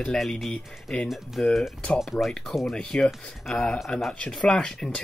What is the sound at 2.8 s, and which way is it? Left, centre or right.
Speech, centre.